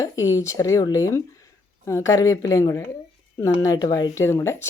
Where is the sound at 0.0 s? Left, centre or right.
Left.